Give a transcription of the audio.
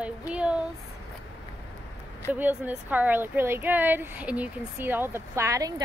Wheels. The wheels in this car look really good, and you can see all the plaiding.